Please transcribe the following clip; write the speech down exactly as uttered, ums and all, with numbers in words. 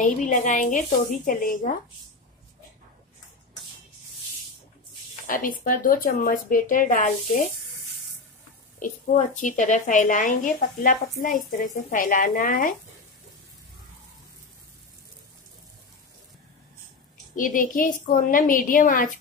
नहीं भी लगाएंगे तो भी चलेगा। अब इस पर दो चम्मच बैटर डाल के इसको अच्छी तरह फैलाएंगे, पतला पतला इस तरह से फैलाना है। ये देखिए, इसको हम ना मीडियम आंच।